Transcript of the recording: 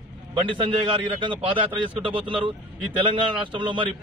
బండి సంజయ్ గారు ఈ రకంగా పాదయాత్ర చేసుకుంటూ పోతున్నారు. ఈ తెలంగాణ రాష్ట్రంలో మరి.